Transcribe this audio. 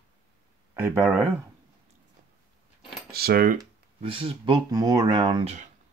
A barrow. So this is built more around